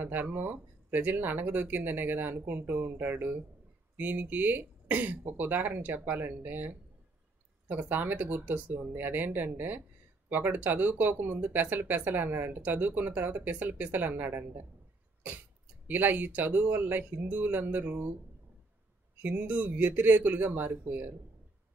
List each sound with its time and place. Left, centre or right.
0.0 s speech: right
7.9 s speech: right
15.9 s speech: right
19.2 s speech: right